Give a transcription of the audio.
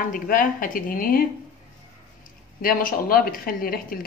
عندك بقى هتدهنيها، ده ما شاء الله بتخلي ريحه.